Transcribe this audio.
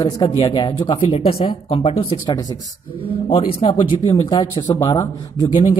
इसका दिया गया है, जो काफ़ी लेटेस्ट है कंपेयर टू 636। और इसमें आपको GPU मिलता है 612, जो गेमिंग के।